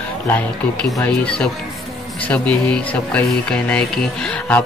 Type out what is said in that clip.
लाया, क्योंकि भाई सबका यही कहना है कि आप।